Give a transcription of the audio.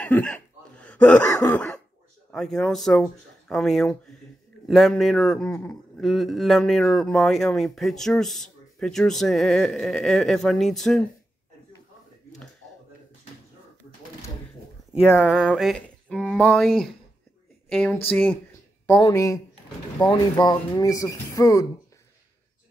I can also, I mean, laminate my, I mean, pictures if I need to. Yeah, my auntie Bonnie bought me some food.